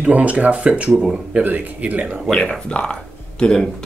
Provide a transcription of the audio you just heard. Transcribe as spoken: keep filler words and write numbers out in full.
Du har måske haft fem ture på den. Jeg ved ikke, et eller andet. Whatever. Ja, nej. Det er den.